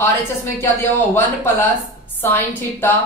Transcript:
RHS में क्या दिया हुआ 1 plus sine theta.